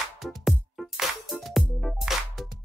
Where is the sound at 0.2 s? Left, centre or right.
Centre.